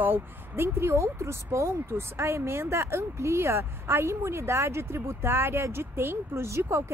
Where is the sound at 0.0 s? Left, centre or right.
Right.